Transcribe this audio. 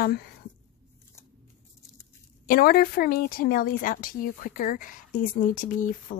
In order for me to mail these out to you quicker, these need to be